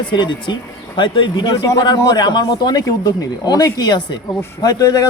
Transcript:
ছেড়ে দিচ্ছি। হয়তো এই ভিডিওটি করার পরে আমার মতো অনেকে উদ্যোগ নেবে, অনেকেই আছে। হয়তো এই জায়গায়।